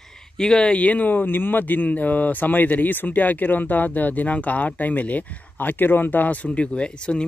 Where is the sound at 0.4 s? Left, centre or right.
Centre.